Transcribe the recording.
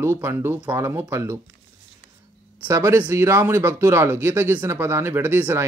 పండు, ఫాలము, పళ్ళు. శబరి శ్రీరాముని భక్తురాలు. గీత గీసిన పదాన్ని విడదీసి రాయండి.